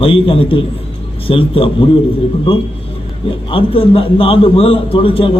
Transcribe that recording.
வங்கி கணக்கில் செலுத்த முடிவெடுத்திருக்கின்றோம். அடுத்த இந்த ஆண்டு முதல் தொடர்ச்சியாக.